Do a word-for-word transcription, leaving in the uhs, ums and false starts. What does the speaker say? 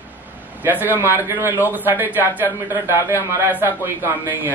जैसे कि मार्केट में लोग साढ़े चार चार मीटर डाल रहे हैं, हमारा ऐसा कोई काम नहीं है।